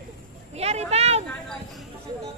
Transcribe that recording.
Kuya, rebound!